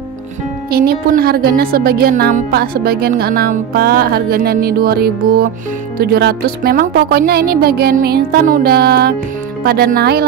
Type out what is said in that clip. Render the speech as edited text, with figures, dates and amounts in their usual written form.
Ini pun harganya sebagian nampak, sebagian nggak nampak. Harganya ini 2.700. Memang pokoknya ini bagian mie instan udah pada naik.